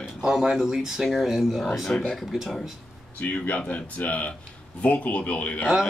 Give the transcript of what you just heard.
I'm the lead singer and also backup guitarist. So you've got that vocal ability there.